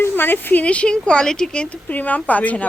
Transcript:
মানে finishing quality কিন্তু premium পাচ্ছেন।